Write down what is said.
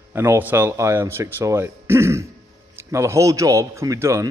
An Autel IM608. Now the whole job can be done